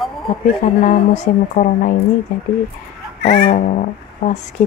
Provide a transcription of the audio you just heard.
Tapi karena musim corona ini jadi pas kita.